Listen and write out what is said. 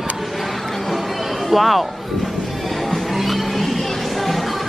哇哦！